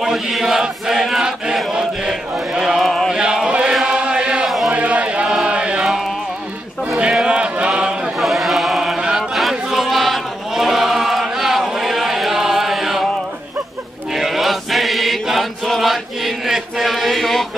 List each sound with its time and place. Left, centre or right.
0.0 s chant: centre
3.2 s chant: centre
4.5 s a sound: centre
4.7 s chant: centre
5.9 s music: centre
7.0 s a sound: centre
14.1 s chant: centre